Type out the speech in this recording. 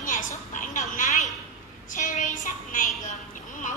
Nhà xuất bản Đồng Nai. Series sách này gồm những mẩu.